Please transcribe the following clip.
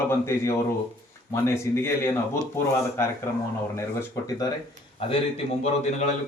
ಬಂತೇಜಿ ಅವರು ಮೊನ್ನೆ ಸಿಂದಗಿಯಲ್ಲಿ ಏನು ಅಭೂತಪೂರ್ವವಾದ ಕಾರ್ಯಕ್ರಮವನ್ನು ಅವರು ನೆರವೇರಿಸಿಕೊಟ್ಟಿದ್ದಾರೆ. ಅದೇ ರೀತಿ ಮುಂಬರುವ ದಿನಗಳಲ್ಲಿ.